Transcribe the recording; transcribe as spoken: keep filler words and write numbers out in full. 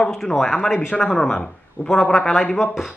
বস্তু নহয়, আমাৰ এই বিচনাখনৰ মান। ওপৰৰ পৰা পেলাই দিব।